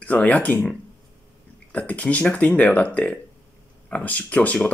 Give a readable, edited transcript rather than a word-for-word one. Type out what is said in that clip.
その夜勤だって気にしなくていいんだよ。だって、今日仕事。